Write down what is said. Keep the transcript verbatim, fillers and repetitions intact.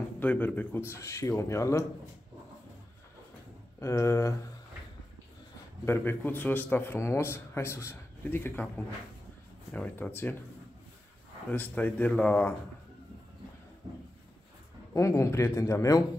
Doi berbecuți și o mială. Uh, berbecuțul ăsta frumos. Hai sus, ridică capul. Ia uitați-l. Ăsta e de la un bun prieten de-a meu.